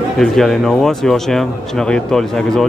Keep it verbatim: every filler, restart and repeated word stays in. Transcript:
Yelkali novvos, yoshi ham shunaqa yetti oylik, sakkiz oylik.